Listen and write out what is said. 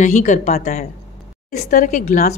नहीं कर पाता है। इस तरह के ग्लास।